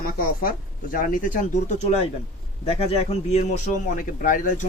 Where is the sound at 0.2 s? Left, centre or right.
Left.